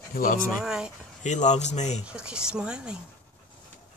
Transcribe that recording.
He loves me. Might. He loves me. Look, he's smiling.